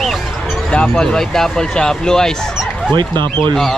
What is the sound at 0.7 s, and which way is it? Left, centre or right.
Speech, centre.